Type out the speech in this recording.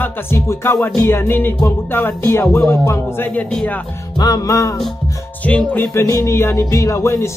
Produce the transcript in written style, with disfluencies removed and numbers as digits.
Mpaka siku ikawa dia nini kwangu dawa dia, wewe kwangu zaidi ya dia mama, sijui nikulipe nini, yani bila weni.